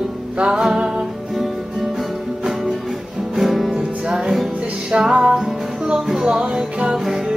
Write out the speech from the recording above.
ตา หัวใจที่ช้าล่องลอยข้ามคื